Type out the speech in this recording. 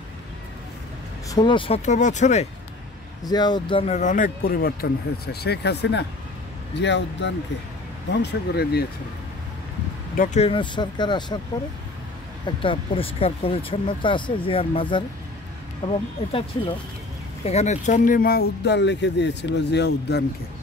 16-17 বছরে জিয়া উদ্যানের অনেক পরিবর্তন হয়েছে। শেখ হাসিনা জিয়া উদ্যানকে ধ্বংস করে দিয়েছিল। ডক্টর ইউনূস সরকার আসার পরে একটা পরিষ্কার পরিচ্ছন্নতা আছে জিয়ার মাজারে। এবং এটা ছিল, এখানে চন্দ্রিমা উদ্যান লিখে দিয়েছিল জিয়া উদ্যানকে।